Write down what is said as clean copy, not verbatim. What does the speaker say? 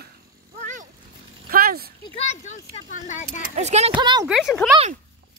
Why? Cause don't step on that. It's gonna come out. Grayson, come on.